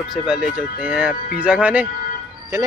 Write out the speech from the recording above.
सबसे पहले चलते हैं पिज़्ज़ा खाने। चलें।